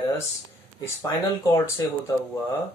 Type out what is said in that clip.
Virus spinal cord से होता हुआ।